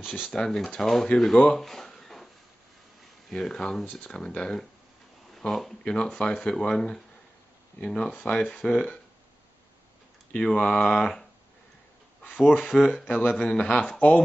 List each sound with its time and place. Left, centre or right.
0.0 s speech: centre
0.3 s speech: centre
1.5 s a sound: centre
3.3 s speech: centre
3.8 s speech: left
4.1 s speech: centre
10.4 s speech: centre
12.2 s speech: left
12.5 s speech: centre
13.0 s speech: left
13.3 s speech: left
13.9 s speech: left